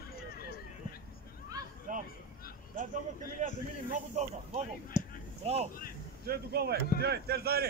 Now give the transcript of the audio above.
Сам. Дай дълга към Илия, да мине много дълга, много. Браво. Отивай до гола, отивай, те зайде.